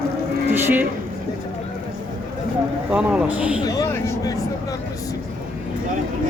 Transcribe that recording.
Dişi danalar.